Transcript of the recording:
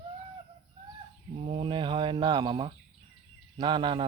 মনে হয় না মামা, না না না।